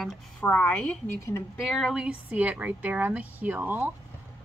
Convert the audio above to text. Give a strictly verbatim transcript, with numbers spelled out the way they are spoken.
Fry. And you can barely see it right there on the heel.